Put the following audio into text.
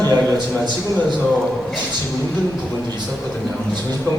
이야기였지만 찍으면서 지치고 힘든 부분도 있었거든요. 정신병.